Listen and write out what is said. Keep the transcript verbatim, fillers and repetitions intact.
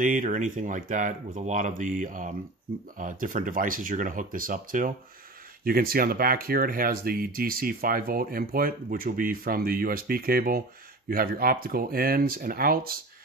Or anything like that with a lot of the um, uh, different devices you're gonna hook this up to. You can see on the back here, it has the D C five volt input, which will be from the U S B cable. You have your optical ins and outs.